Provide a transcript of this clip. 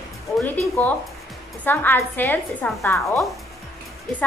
Ulitin ko, isang AdSense, isang tao.